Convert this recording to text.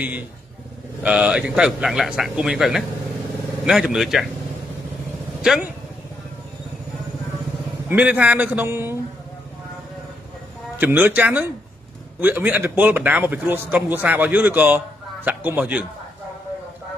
អីចឹងទៅ លក្ខណៈសហគមន៍អីចឹងទៅណា ជំនឿចាស់។ អញ្ចឹងមានន័យថានៅក្នុងជំនឿចាស់ហ្នឹង វាមានឥទ្ធិពលបណ្ដាលមកពីក្រុមគ្រួសាររបស់យើង ឬក៏សហគមន៍របស់យើង។